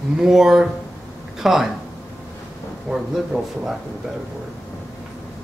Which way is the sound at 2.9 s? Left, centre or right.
Centre.